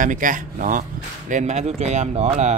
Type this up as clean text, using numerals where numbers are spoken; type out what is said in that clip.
30k. Đó, lên mã giúp cho em đó là.